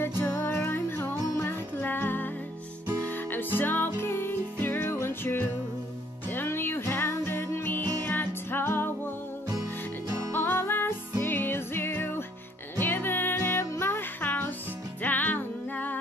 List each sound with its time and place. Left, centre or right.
0.2 s music: left
10.3 s music: left